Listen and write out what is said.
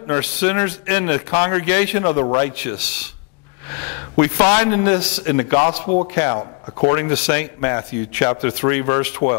Nor sinners in the congregation of the righteous. We find in this, in the gospel account, according to St. Matthew chapter 3, verse 12.